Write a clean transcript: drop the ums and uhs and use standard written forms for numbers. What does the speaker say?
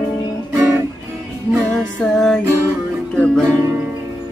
Nasayod ka ba?